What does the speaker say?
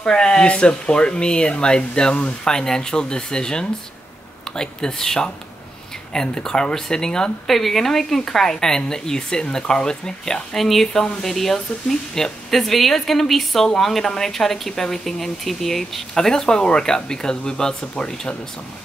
You support me in my dumb financial decisions, like this shop and the car we're sitting on. Babe, you're going to make me cry. And you sit in the car with me? Yeah. And you film videos with me? Yep. This video is going to be so long and I'm going to try to keep everything in TBH. I think that's why we work out, because we both support each other so much.